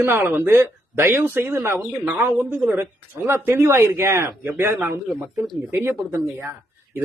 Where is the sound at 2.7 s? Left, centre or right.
Right.